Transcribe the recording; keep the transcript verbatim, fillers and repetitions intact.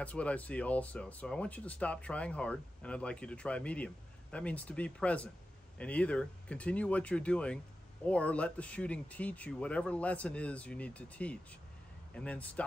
That's what I see also. So I want you to stop trying hard, and I'd like you to try medium. That means to be present and either continue what you're doing or let the shooting teach you whatever lesson is you need to teach, and then stop.